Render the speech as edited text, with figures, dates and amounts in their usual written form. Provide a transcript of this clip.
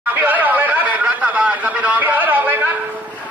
พี่เอิร์ธออกเลยครับ เป็นรัฐบาลครับพี่น้อง พี่เอิร์ธออกเลยครับ